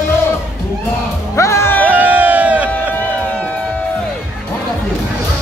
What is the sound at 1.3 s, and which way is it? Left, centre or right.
Music, left.